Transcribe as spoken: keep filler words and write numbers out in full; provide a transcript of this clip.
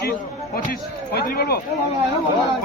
পঁচিশ, পঁয়ত্রিশ বলবো।